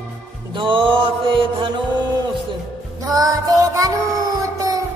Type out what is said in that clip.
ध से धनुष। ध से धनुष।